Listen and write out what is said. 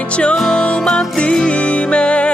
ချုံမသိမဲ။